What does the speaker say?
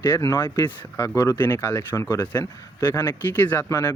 9 piece গরু তিনি collection করেছেন। তো এখানে কি কি জাতমানের